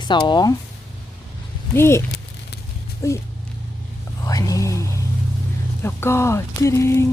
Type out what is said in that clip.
สอง นี่ อุ้ย โอ้ยนี่ แล้วก็จริง